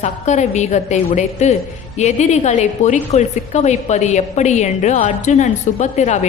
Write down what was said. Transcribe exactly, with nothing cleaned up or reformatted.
சக்கர வியூகத்தை உடைத்து எதிரிகளை பொறிக்குள் சிக்க வைப்பது எப்படி என்று அர்ஜுனன் சுபத்திராவிடம்.